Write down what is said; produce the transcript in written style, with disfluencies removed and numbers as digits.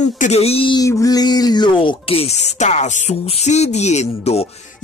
Increíble lo que está sucediendo.